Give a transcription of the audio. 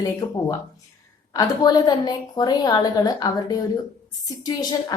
പോവാം. അതുപോലെ തന്നെ കുറെ ആളുകൾ അവരുടെ ഒരു സിറ്റുവേഷൻ.